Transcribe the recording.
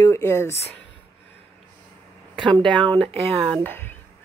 Is come down and